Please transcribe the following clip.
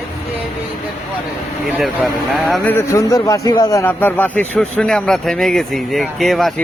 ঈদের পরে না? আপনি তো সুন্দর বাঁশি বাজান, আপনার বাঁশির সুর শুনে আমরা থেমে গেছি যে কে বাঁশি।